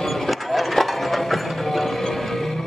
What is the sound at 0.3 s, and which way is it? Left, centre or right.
Clip-clop, centre.